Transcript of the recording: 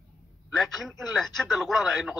Laakiin in lahjada lagula hadla ay noqoto.